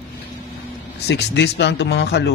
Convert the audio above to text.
6 days pa lang ito mga.